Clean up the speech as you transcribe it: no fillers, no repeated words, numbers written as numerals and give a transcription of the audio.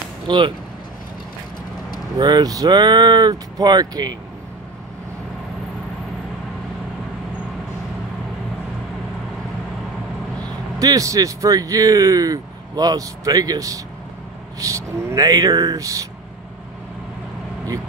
Look. Reserved parking. This is for you, Las Vegas Snyders. You